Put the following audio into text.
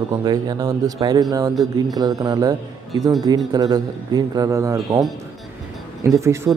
இருக்கும் கைஸ். ஏன்னா வந்து ஸ்பைரலினா வந்து க்ரீன் கலர் இருக்கனால இதுவும் க்ரீன் கலராக தான் இருக்கும். இந்த ஃபிஷ் ஃபுட்.